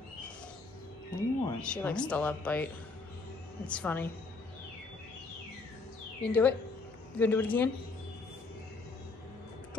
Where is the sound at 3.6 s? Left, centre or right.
Centre.